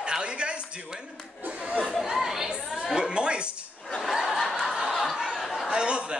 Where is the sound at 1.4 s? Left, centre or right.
Right.